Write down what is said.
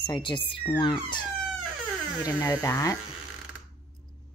So I just want you to know that.